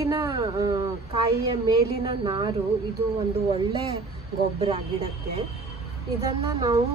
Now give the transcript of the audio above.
ಕಾಯಿಯ ಮೇಲಿನ ನಾರು ಇದು ಒಂದು ಒಳ್ಳೆ ಗೊಬ್ಬರ ಗಿಡಕ್ಕೆ. ಇದನ್ನು ನಾವು.